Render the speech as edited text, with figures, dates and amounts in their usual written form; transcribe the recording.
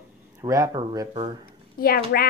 Wrapper Ripper. Yeah,